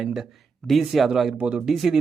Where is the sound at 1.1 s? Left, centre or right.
Centre.